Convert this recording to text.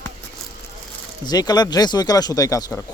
যে colour dress ওই colour সুতায় কাজ করা।